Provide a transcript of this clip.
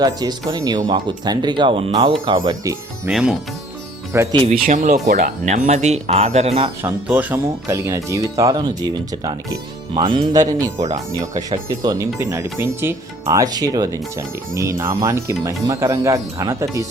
చేసుకొని నీవు మాకు తండ్రిగా ఉన్నావు కాబట్టి మేము ప్రతి విషయంలో కూడా నెమ్మది, ఆదరణ, సంతోషము కలిగిన జీవితాలను జీవించటానికి మా అందరినీ కూడా నీ యొక్క శక్తితో నింపి నడిపించి ఆశీర్వదించండి. నీ నామానికి మహిమకరంగా ఘనత.